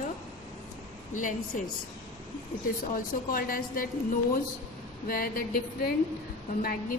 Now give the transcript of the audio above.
Lenses. It is also called as the nose, where the different